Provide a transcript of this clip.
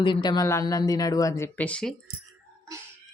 తింటే మళ్ళీ అన్నం తినడు అని చెప్పేసి.